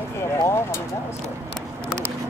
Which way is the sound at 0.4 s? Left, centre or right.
Left.